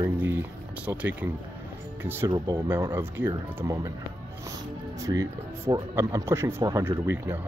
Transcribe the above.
I'm still taking considerable amount of gear at the moment. 3, 4, I'm pushing 400 a week now.